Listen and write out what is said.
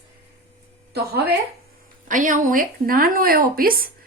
તો હવે અહીંયા હું એક નાનો એવો પીસ.